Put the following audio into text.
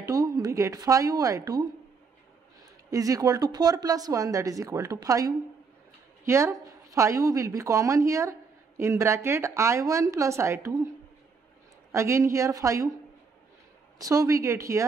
2, we get 5 I2 is equal to 4 plus 1, that is equal to 5. Here 5 will be common here, in bracket I1 plus I2, again here 5. So we get here.